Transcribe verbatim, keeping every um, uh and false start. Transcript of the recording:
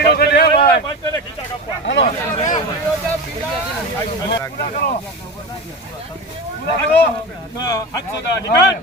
સાતસો દસ નીકળ.